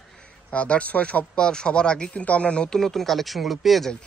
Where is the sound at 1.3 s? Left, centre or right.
Left.